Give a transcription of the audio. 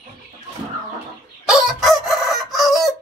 (no speech)